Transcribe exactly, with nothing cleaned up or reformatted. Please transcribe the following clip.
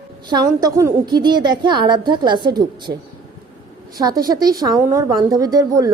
শাওন তখন উঁকি দিয়ে দেখে আরাধ্যা ক্লাসে ঢুকছে। সাথে সাথেই শাওন ওর বান্ধবীদের বলল।